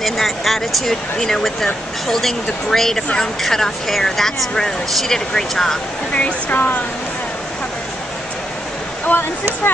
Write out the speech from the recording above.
In that attitude, you know, with the holding the braid of her own cut off hair. That's Rose. She did a great job. A very strong cover. Well, and since we're